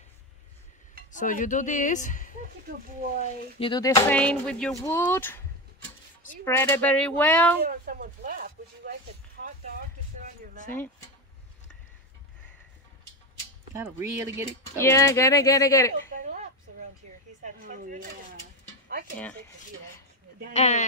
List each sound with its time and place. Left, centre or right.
1.1 s speech: left
2.6 s speech: right
3.5 s speech: centre
6.4 s speech: centre
7.6 s speech: right
13.7 s speech: centre
14.8 s speech: centre
17.4 s speech: right
20.5 s speech: left